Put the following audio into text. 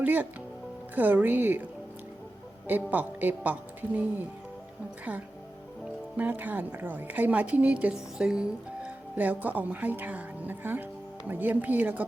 เรียก เคอรี่ เอปอกเอปอกที่นี่นะคะ น่าทานอร่อย ใครมาที่นี่จะซื้อ แล้วก็เอามาให้ทานนะคะ มาเยี่ยมพี่แล้วก็